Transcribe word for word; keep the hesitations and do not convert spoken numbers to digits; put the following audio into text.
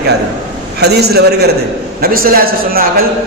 கிடைக்காது. ஹதீஸ்ல வருகிறது, நபி ஸல்லல்லாஹு அலைஹி வஸல்லம் சொன்னார்கள்.